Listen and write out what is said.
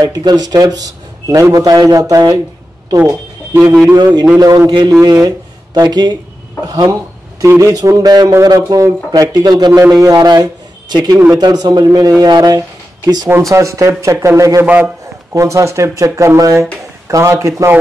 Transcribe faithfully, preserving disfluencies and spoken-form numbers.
Practical steps नहीं बताया जाता है। तो ये वीडियो इन्हीं लोगों के लिए है ताकि हम थ्योरी सुन रहे हैं मगर आपको प्रैक्टिकल करना नहीं आ रहा है, चेकिंग मेथड समझ में नहीं आ रहा है, किस कौन सा स्टेप चेक करने के बाद कौन सा स्टेप चेक करना है, कहाँ कितना।